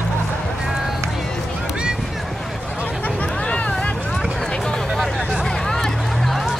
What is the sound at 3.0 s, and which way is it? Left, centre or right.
Vehicle, left.